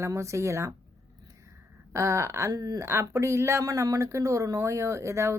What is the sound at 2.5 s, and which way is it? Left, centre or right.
Speech, right.